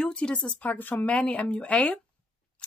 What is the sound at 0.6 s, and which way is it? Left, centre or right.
Speech, left.